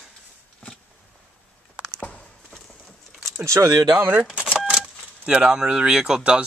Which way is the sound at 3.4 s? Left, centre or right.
Right.